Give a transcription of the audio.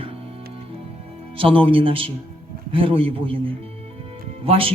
Шановні наші герої-воїни, ваші.